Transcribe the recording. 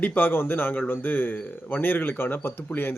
கண்டிப்பாக வந்து நாங்கள் வந்து வன்னியர்களுக்கான 10.5.